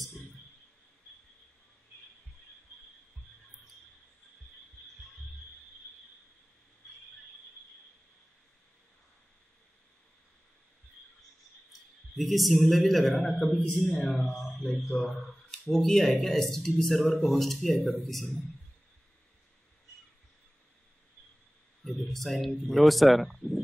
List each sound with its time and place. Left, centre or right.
12.2 s speech: centre
14.5 s speech: left
15.6 s speech: centre
21.8 s a sound: centre
22.6 s speech: centre